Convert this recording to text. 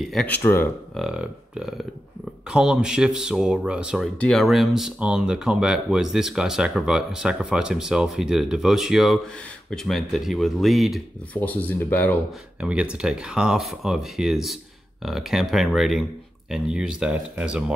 Extra column shifts or DRMs on the combat was this guy sacrificed himself. He did a devotio, which meant that he would lead the forces into battle, and we get to take half of his campaign rating and use that as a